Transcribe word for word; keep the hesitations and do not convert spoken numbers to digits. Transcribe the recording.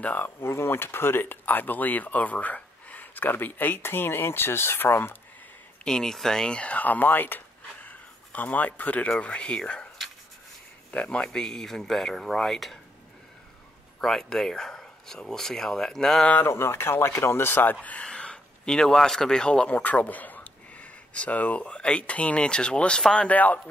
Uh, we're going to put it, I believe, over. It's gotta be eighteen inches from anything. I might, I might put it over here. That might be even better, right? Right there. So we'll see how that. No, I don't know. I kinda like it on this side. You know why? It's gonna be a whole lot more trouble. So eighteen inches. Well, let's find out.